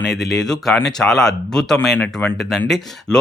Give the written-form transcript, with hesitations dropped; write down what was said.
అనేది లేదు. కానీ చాలా అద్భుతమైనటువంటిదండి.